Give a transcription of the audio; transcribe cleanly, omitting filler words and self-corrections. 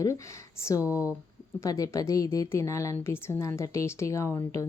So పదే పదే ఇదే తినాలనిపిస్తుంది, అంత టేస్టీగా ఉంటుంది.